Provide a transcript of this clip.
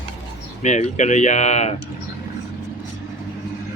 แม่วิกัลยา